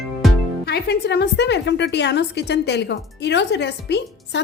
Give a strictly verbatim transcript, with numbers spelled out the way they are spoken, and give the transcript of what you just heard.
Hi friends, నమస్తే. Welcome to Tianu's Kitchen Telugu. ఈరోజు recipe.